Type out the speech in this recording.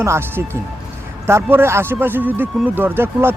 আসছে কিনা। তারপরে আশেপাশে যদি কোনো দরজা খোলা।